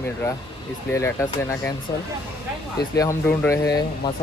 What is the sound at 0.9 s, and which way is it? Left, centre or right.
Speech, centre.